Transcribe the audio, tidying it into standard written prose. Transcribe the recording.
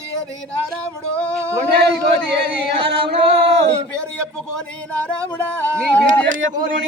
ఏది నారాముడు? కొండేది కోతి ఏది నారాముడు? నీ పేరు చెప్పుకొని నారాముడా. నీ పేరు చెప్పుకొని.